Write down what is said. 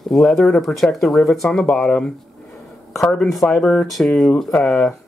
Leather to protect the rivets on the bottom, carbon fiber to